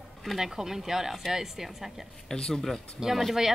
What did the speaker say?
Men den kommer inte göra det, alltså jag är stensäker. Är det så brett? Ja, men det var ju.